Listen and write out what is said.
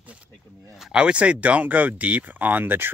I would say don't go deep on the tree.